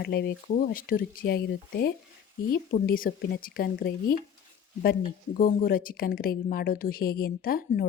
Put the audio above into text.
ಮಾಡಲೇಬೇಕು, ಅಷ್ಟು ರುಚಿಯಾಗಿರುತ್ತೆ ಈ ಪುಂಡಿ ಸೊಪ್ಪಿನ ಚಿಕನ್ ಗ್ರೇವಿ. ಬನ್ನಿ, ಗೋಂಗೂರ ಚಿಕನ್ ಗ್ರೇವಿ ಮಾಡೋದು ಹೇಗೆ ಅಂತ.